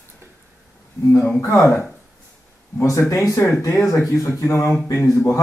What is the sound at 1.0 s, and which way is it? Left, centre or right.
Speech, left.